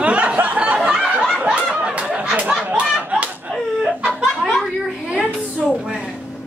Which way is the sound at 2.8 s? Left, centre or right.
Centre.